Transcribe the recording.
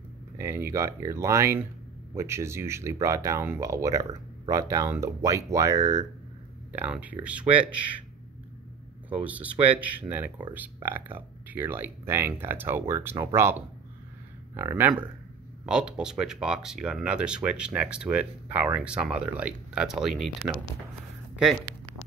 And you got your line, which is usually brought down, well, whatever, brought down the white wire down to your switch, close the switch, and then of course back up to your light. Bang, that's how it works, no problem. Now remember, multiple switch box, you got another switch next to it powering some other light. That's all you need to know. Okay.